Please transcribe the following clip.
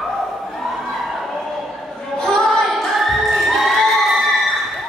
Hai, Lampui,